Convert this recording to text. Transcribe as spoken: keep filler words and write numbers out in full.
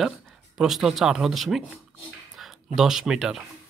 প্রস্থ হচ্ছে আঠারো দশমিক দশ মিটার।